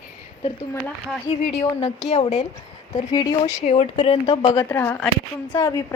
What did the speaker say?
तर तुम्हाला हाही व्हिडिओ नक्की आवडेल. तर व्हिडिओ शेवटपर्यंत बघत राहा आणि तुमचा अभिप्राय.